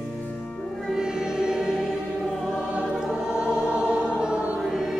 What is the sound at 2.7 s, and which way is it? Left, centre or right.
Choir, centre.